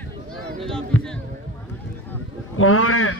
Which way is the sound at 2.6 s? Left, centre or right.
Left.